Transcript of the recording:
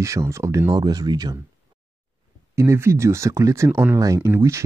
Of the Northwest region. In a video circulating online in which he